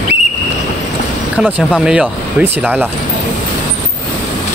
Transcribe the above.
看到前方没有？围起来了。